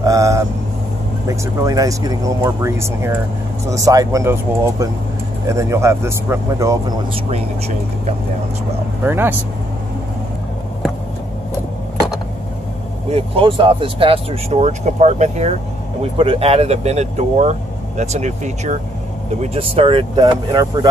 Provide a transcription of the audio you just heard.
Makes it really nice getting a little more breeze in here. So the side windows will open, and then you'll have this window open with a screen and shade to come down as well. Very nice. We have closed off this pass-through storage compartment here, and we've added a vented door. That's a new feature that we just started in our production.